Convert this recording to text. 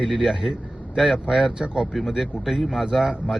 राहिलेली आहे. त्या FIRच्या कॉपीमध्ये कुठेही माझ्या.